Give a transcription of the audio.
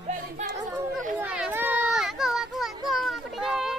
Aku.